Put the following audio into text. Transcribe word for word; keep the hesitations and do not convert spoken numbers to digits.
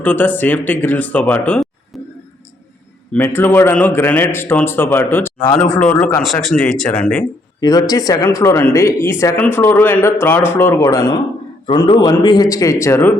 చుట్టూతా సేఫ్టీ గ్రిల్స్తో పాటు మెట్లు కూడాను గ్రానైట్ స్టోన్స్తో పాటు నాలుగు ఫ్లోర్లు కన్స్ట్రక్షన్ చేయించారండి. ఇది వచ్చి సెకండ్ ఫ్లోర్ అండి. ఈ second floor and third floor కూడాను రెండు వన్ బిహెచ్కే ఇచ్చారు.